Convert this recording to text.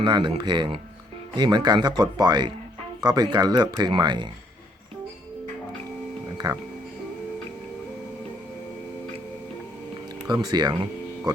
หน้าหนึ่งเพลง นี่เหมือนกันถ้ากดปล่อยก็เป็นการเลือกเพลงใหม่ นะครับ เพิ่มเสียงกด